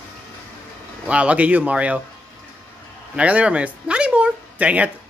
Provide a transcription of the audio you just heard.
Wow, look at you, Mario. And I got the armies. Not anymore. Dang it.